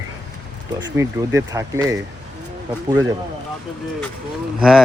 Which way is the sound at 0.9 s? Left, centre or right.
Centre.